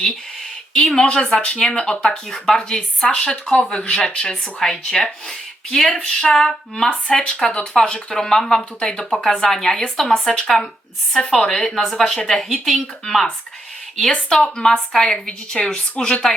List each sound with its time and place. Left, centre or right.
0.7 s speech: centre
4.6 s speech: centre; by 16.2 s left